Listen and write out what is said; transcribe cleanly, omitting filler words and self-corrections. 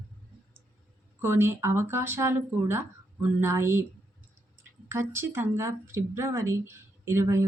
కొనే అవకాశాలు కూడా ఉన్నాయి. ఖచ్చితంగా ఫిబ్రవరి 20.